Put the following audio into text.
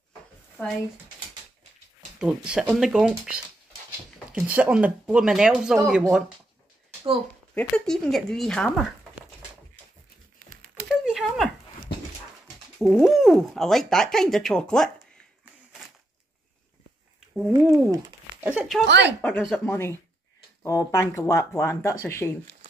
Fine. Don't sit on the gonks. You can sit on the blooming elves all you want. Go. Where did they even get the wee hammer? Look at the wee hammer. Ooh, I like that kind of chocolate. Ooh, is it chocolate Oi. Or is it money? Oh, Bank of Lapland, that's a shame.